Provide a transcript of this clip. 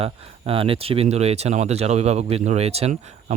নেতৃবৃন্দ রয়েছেন, আমাদের যারা অভিভাবকবৃন্দ রয়েছেন।